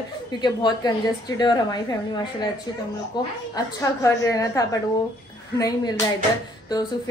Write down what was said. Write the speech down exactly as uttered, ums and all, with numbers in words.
क्योंकि बहुत कंजस्टेड है और हमारी फैमिली माशाल्लाह अच्छी है, तो हम लोग को अच्छा घर रहना था, बट वो नहीं मिल रहा इधर। तो।